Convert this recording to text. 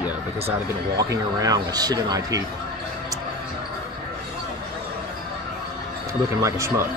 Because I'd have been walking around with shit in my teeth, looking like a schmuck.